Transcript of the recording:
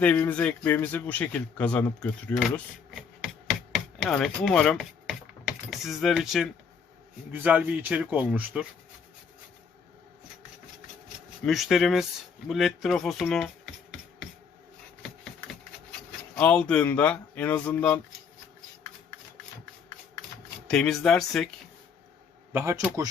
Evimize ekmeğimizi bu şekilde kazanıp götürüyoruz. Yani umarım sizler için güzel bir içerik olmuştur. Müşterimiz bu led trafosunu aldığında en azından temizlersek daha çok hoş.